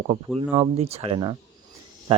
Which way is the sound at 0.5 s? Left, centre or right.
Right.